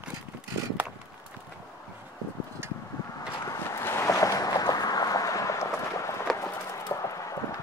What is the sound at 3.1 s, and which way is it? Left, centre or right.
Vehicle, left.